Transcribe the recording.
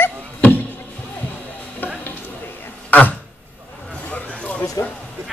Ah.